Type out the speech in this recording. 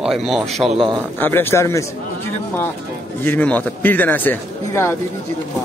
Ay maşallah. Əbrəşlərimiz 20 manat. 20 manata. Bir dənəsi. Bir dənə biri 20 manat.